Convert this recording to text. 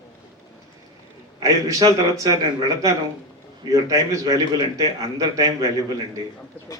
5 నిమిషాల తర్వాత, "సార్, నేను వెళతాను, your time is valuable" అంటే, అందరి టైం వాల్యుబుల్ అండి.